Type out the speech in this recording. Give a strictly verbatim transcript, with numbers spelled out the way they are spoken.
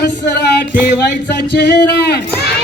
हसरा ठेवायचा चेहरा.